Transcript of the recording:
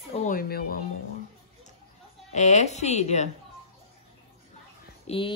Oi, meu amor. É, filha. E